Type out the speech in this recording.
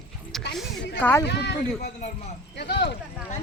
கால் குத்துது.